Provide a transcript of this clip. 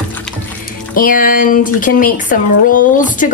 And you can make some rolls to